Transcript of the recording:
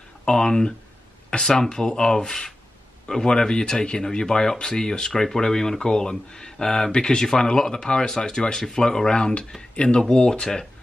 on a sample of whatever you're taking, of your biopsy, your scrape, whatever you want to call them, because you find a lot of the parasites do actually float around in the water.